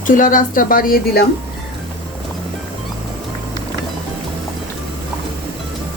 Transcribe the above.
চুলার আঁচটা বাড়িয়ে দিলাম।